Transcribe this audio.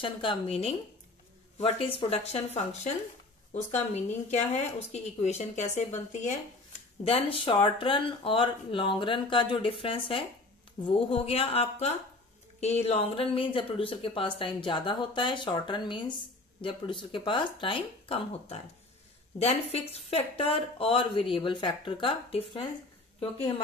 का meaning, what is production function, उसका meaning क्या है, उसकी इक्वेशन कैसे बनती है। Then short run और लॉन्ग रन का जो डिफरेंस है वो हो गया आपका कि long run means जब प्रोड्यूसर के पास टाइम ज्यादा होता है, short run means जब प्रोड्यूसर के पास टाइम कम होता है। Then fixed factor और वेरिएबल फैक्टर का डिफरेंस, क्योंकि।